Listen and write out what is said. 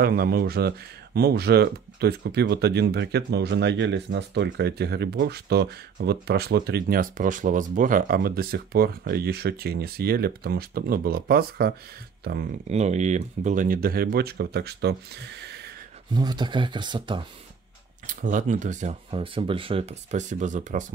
Мы уже, то есть купив вот один брикет, мы уже наелись настолько этих грибов, что вот прошло 3 дня с прошлого сбора, а мы до сих пор еще те не съели, потому что, ну, была Пасха, там, ну, и было не до грибочков, так что, ну, вот такая красота. Ладно, друзья, всем большое спасибо за просмотр.